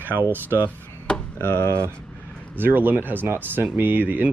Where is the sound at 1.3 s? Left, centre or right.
Left.